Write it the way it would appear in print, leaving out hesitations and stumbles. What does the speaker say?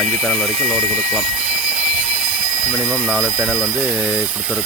5 panel வரைக்கும் load கொடுக்கலாம். Minimum 4 panel வந்து கொடுத்துருக்கோம்.